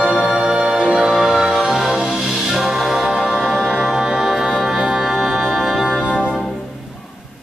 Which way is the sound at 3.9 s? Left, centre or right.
Centre.